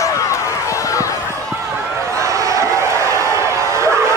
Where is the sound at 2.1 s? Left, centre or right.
Right.